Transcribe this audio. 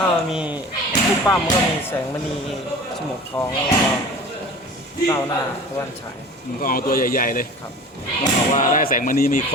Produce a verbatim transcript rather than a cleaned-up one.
ก็มีคู่ปั้มก็มีแสงมณีฉมวกทองแล้วก็ ก้าวหน้าตะวันฉาย อืมก็เอาตัวใหญ่ ๆ เลย ครับ ต้องบอกว่าได้แสงมณีมี